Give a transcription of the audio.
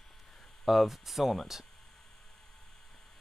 of filament.